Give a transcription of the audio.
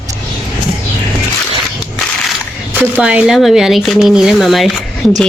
তো পারলাম, আমি আরেকটা নিয়ে নিলাম আমার যে।